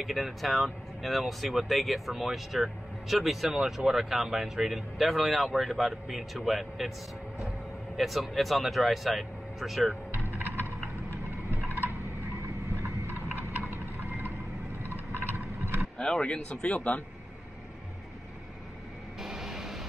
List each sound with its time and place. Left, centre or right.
0.0 s speech: centre
8.0 s speech: centre
13.0 s a sound: right
15.3 s a sound: right
16.0 s a man's voice: centre
19.1 s vehicle: centre